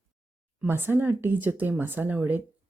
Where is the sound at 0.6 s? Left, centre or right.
Right.